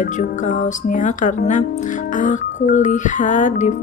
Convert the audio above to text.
Baju kaosnya karena aku lihat di